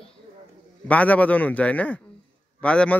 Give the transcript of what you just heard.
बाजा बजाउनुहुन्छ होइन? बाजा।